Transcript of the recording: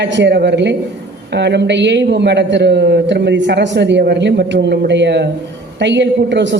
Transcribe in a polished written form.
ஆட்சியர் அவர்களே, நம்முடைய AEO madam திருமதி சரஸ்வதி அவர்களே மற்றும் நம்முடைய தையல் கூட்டுறவு.